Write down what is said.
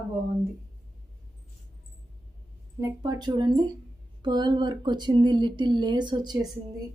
బాగుంది. Neck part చూడండి, pearl work వచ్చింది, లిటిల్ లేస్ వచ్చేసింది.